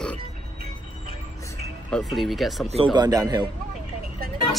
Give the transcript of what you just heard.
Hopefully we get something done. It's all going downhill.